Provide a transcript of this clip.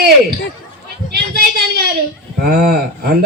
సైతాన్ గారు. అందరు.